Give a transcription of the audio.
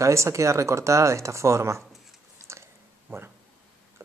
Cabeza queda recortada de esta forma. Bueno.